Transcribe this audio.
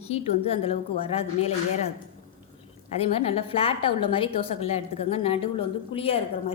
Heat வந்து அந்தளவுக்கு வராது, மேலே ஏறாது. அதே மாதிரி நல்லா ஃப்ளாட்டாக உள்ள மாதிரி தோசைக்கல்லாக எடுத்துக்கோங்க. நடுவில் வந்து குழியாக இருக்கிற மாதிரி.